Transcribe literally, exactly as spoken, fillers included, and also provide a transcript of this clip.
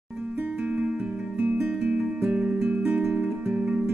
(no speech)